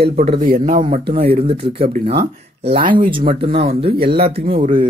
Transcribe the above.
செயல்படுறது என்ன மட்டும்தான் இருந்துட்டு இருக்கு அப்படின்னா லாங்குவேஜ் மட்டும்தான் வந்து எல்லாத்துக்குமே ஒரு.